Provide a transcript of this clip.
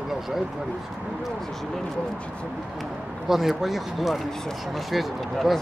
Продолжает творить. К сожалению. Ладно, я поехал. Ладно, все. На связи тогда, да?